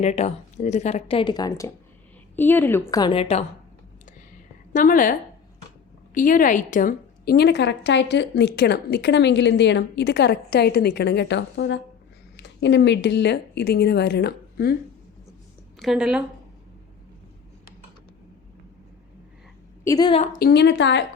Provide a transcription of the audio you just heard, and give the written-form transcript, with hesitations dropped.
കേട്ടോ. ഇത് കറക്റ്റായിട്ട് കാണിക്കാം. ഈ ഒരു ലുക്കാണ് കേട്ടോ. നമ്മൾ ഈ ഒരു ഐറ്റം ഇങ്ങനെ കറക്റ്റായിട്ട് നിൽക്കണമെങ്കിൽ എന്ത് ചെയ്യണം? ഇത് കറക്റ്റായിട്ട് നിൽക്കണം കേട്ടോ. അപ്പോൾ അതാ ഇങ്ങനെ മിഡിലിൽ ഇതിങ്ങനെ വരണം. കണ്ടല്ലോ, ഇത് ഇങ്ങനെ.